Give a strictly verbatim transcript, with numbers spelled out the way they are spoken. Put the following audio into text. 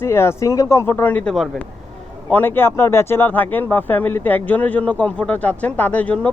Single comforter নিতে পারবেন। অনেকে আপনার ব্যাচেলার থাকেন বা ফ্যামিলিতে একজনের জন্য কমফোর্টার চাচ্ছেন, তাদের জন্য।